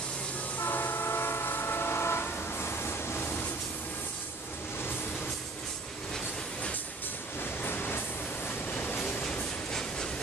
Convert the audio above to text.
(no speech)